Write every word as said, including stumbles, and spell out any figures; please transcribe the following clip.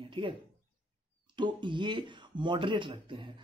ठीक है। तो ये मॉडरेट रखते हैं।